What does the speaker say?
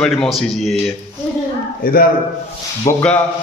बड़ी मौसी जी है ये। इधर बुग्गा।